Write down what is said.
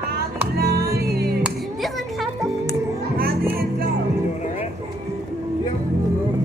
This is kind of.